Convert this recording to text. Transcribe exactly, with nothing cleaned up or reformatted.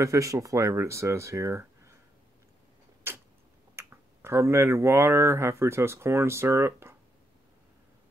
Artificial flavored, it says here. Carbonated water, high fructose corn syrup.